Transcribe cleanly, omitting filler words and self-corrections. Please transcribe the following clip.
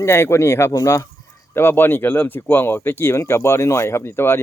ใหญ่กว่านี้ครับผมเนาะ แต่ว่าบ่อนี้ก็เริ่มสิกว้างออก แต่กี้มันก็บ่อน้อยๆครับนี่ แต่ว่า